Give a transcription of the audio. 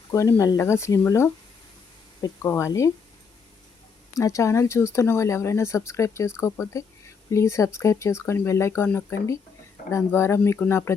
కొని మెల్లగా స్లిమ్లో పెట్టుకోవాలి. నా ఛానల్ చూస్తున్న వాళ్ళు ఎవరైనా సబ్స్క్రైబ్ చేసుకోకపోతే ప్లీజ్ సబ్స్క్రైబ్ చేసుకొని బెల్ ఐకాన్ నొక్కండి. దాని ద్వారా మీకు నా